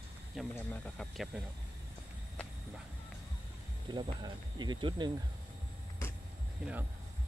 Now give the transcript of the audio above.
ยามมื้อแลงมาก็ขับแก๊ปเลยเนาะ เห็นปะ จุดรับอาหาร อีกจุดหนึ่งพี่น้อง